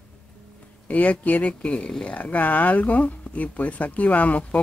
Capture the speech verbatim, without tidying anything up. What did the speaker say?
Ella quiere que le haga algo y pues aquí vamos.